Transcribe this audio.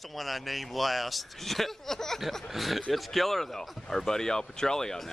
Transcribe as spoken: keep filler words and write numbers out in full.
The one I named last. It's killer though. Our buddy Al Pitrelli on that.